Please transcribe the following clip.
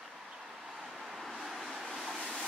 (no speech)